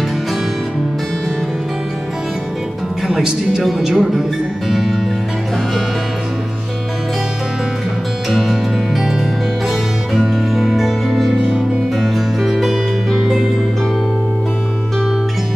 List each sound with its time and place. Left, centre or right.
3.2 s speech: centre
4.6 s music: centre
8.3 s music: centre
10.5 s music: centre